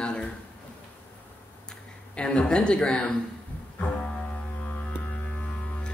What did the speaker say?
Matter. And the pentagram.